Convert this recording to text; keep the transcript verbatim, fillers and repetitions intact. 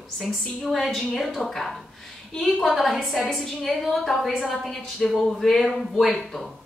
Sencillo é dinheiro trocado. E quando ela recebe esse dinheiro, talvez ela tenha que te devolver um vuelto.